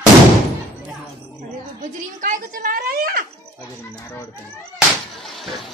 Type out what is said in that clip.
अरे वो बजरी में काय को चला रहा है यार? बजरी में ना, रोड पे।